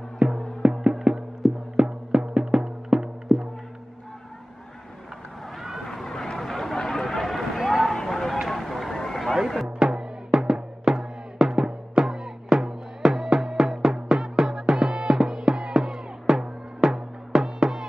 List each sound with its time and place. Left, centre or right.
0.2 s music: right; by 1.2 s centre
1.4 s music: centre
1.8 s music: right
3.3 s music: centre
5.6 s vehicle: centre
5.9 s run: centre
6.3 s a sound: centre
7.9 s a sound: centre
8.9 s a sound: centre
9.8 s drum: right
10.5 s music: centre